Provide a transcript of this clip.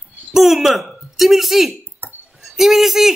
Boom! Dimmi di sì! Dimmi di sì!